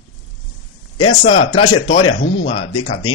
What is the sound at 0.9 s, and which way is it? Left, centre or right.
A man's voice, centre.